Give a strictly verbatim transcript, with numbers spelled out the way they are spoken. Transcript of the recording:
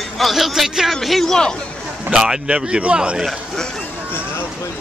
Oh, he'll take care of me. He won't. No, I never give him money.